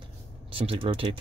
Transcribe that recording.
Simply rotate